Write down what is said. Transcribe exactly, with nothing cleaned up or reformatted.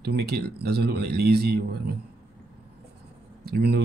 To make it doesn't look like lazy or what, man. Even though.